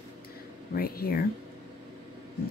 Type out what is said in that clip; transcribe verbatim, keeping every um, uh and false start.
Right here.